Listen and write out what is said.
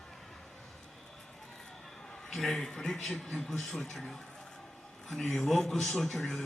એટલે પરીક્ષિતને ગુસ્સો ચડ્યો અને એવો ગુસ્સો ચડ્યો.